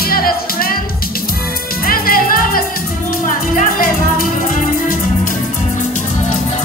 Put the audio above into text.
Dearest friends, and I love this woman, just I love her.